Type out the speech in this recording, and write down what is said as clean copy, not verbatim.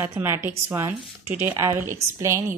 Mathematics 1. Today I will explain